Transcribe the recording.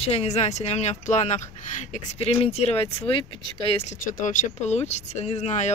Я не знаю, сегодня у меня в планах экспериментировать с выпечкой, если что-то вообще получится, не знаю.